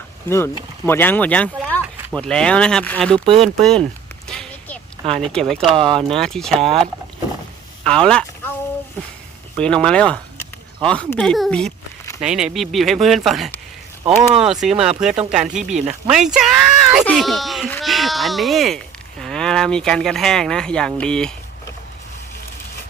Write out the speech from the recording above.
นู่นหมดยังหมดยัง หมดแล้ว หมดแล้วนะครับอ่ะดูปืนปืน อันนี้เก็บ นี่เก็บไว้ก่อนนะที่ชาร์จ เอาละ เอา ปืนออกมาแล้วอ๋อบีบบีบไหนไหนบีบบีบให้เพื่อนฟังหน่อยอ๋อซื้อมาเพื่อต้องการที่บีบนะ ไม่ใช่ อันนี้เรามีการกระแทกนะ อย่างดี